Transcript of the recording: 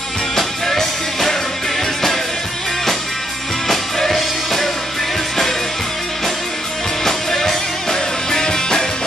Taking care of business. Taking care of business. Taking care of business.